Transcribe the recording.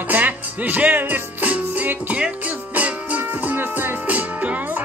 Temps. Dégèle, c'est quelques de fous innocents, con.